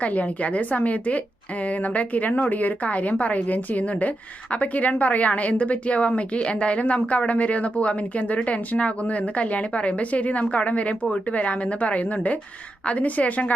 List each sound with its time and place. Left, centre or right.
0.0 s a woman's voice: left